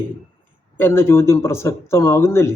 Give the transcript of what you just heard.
എന്ന ചോദ്യം പ്രസക്തമാകുന്നില്ലേ?